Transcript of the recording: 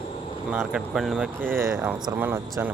Market బండి అవసరమని వచ్చాను.